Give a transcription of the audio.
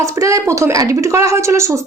হসপিটালে প্রথম অ্যাডমিট করা হয়েছিল।